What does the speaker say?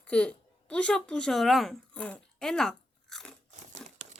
그 뿌셔뿌셔랑 에낙.